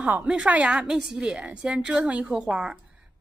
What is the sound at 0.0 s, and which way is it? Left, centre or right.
A woman's voice, centre.